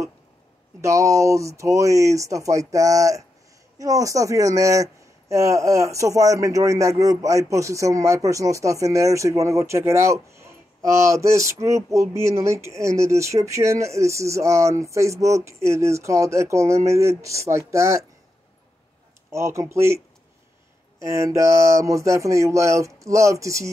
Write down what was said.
Dolls, toys, stuff like that. You know, stuff here and there. So far, I've been joining that group. I posted some of my personal stuff in there, so if you want to go check it out. This group will be in the link in the description. This is on Facebook. It is called Ecko Unlimited, just like that. All complete. And most definitely love to see